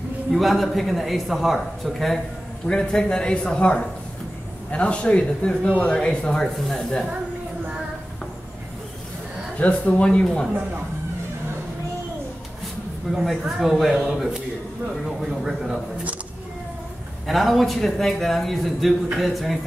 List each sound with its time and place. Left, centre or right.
0.3 s a man's voice: centre
2.7 s a man's voice: centre
9.6 s a man's voice: left
10.0 s a man's voice: centre
13.1 s a man's voice: centre
17.3 s a man's voice: centre